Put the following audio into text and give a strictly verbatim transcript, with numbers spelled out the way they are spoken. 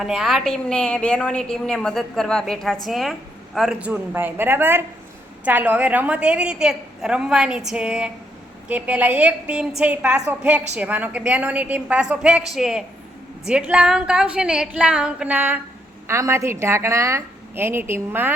અને આ ટીમને, બહેનોની ટીમને મદદ કરવા બેઠા છે અર્જુનભાઈ, બરાબર? ચાલો, હવે રમત એવી રીતે રમવાની છે કે પહેલાં એક ટીમ છે એ પાસો ફેંકશે. માનો કે બહેનોની ટીમ પાસો ફેંકશે, જેટલા અંક આવશે ને એટલા અંકના આમાંથી ઢાંકણા એની ટીમમાં.